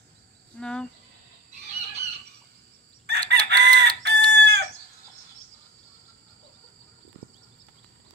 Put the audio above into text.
No.